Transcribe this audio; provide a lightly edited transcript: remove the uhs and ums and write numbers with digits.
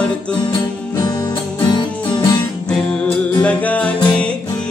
तुम दिल लगाने की।